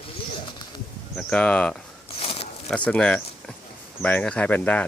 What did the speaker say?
แล้วก็ ลักษณะ ใบก็คล้ายแพนด้า